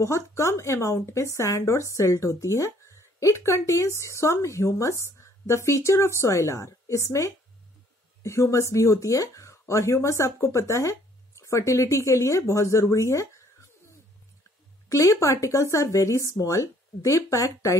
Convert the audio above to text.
बहुत कम अमाउंट में सैंड और सिल्ट होती है। It contains some humus. The feature of soil are, इसमें ह्यूमस भी होती है और ह्यूमस आपको पता है फर्टिलिटी के लिए बहुत जरूरी है। Clay particles are very small, they pack.